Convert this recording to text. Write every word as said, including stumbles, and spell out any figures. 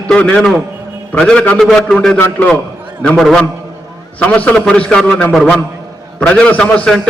నేను ప్రజలకు అందుబాటులో ఉండే దాంట్లో నెంబర్ వన్, సమస్యల పరిష్కారంలో నెంబర్ వన్. ప్రజల సమస్య అంటే.